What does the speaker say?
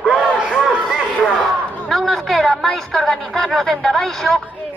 Con xusticia. Non nos queda máis que organizarnos dende abaixo.